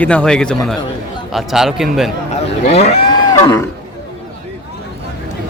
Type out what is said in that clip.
কিনা হয়ে গেছে মনে হয়। আচ্ছা, আরো কিনবেন?